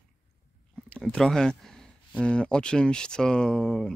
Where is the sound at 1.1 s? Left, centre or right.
Centre.